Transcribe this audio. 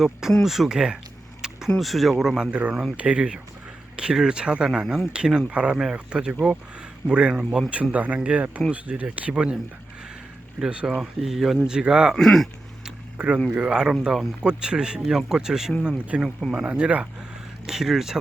또 풍수계, 풍수적으로 만들어 놓은 계류죠. 기를 차단하는, 기는 바람에 흩어지고 물에는 멈춘다는 게 풍수지리의 기본입니다. 그래서 이 연지가 그런 그 아름다운 꽃을, 연꽃을 심는 기능뿐만 아니라 기를